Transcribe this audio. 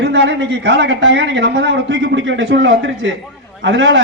இருந்தாலும் இன்னைக்கு காலகட்டாயம் நீங்க நம்ம தான் அவரை தூக்கி பிடிக்க வேண்டிய சூழ்நிலை வந்துருச்சு. அதனால.